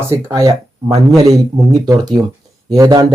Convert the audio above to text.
ആയ മഞ്ഞലയിൽ മുങ്ങിത്തോർത്തിയും ഏതാണ്ട്.